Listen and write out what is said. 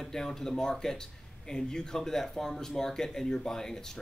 Down to the market, and you come to that farmer's market and you're buying it straight.